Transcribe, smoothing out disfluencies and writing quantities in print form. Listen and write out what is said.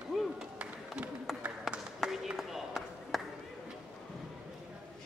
3 games all.